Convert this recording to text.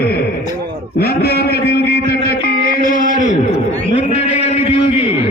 ಒಂದು ಅಂಕ ದಿವ್ಗಿ ತಂಡಕ್ಕೆ 7-6 ಮುನ್ನಡೆಯಲ್ಲಿ ದಿವ್ಗಿ.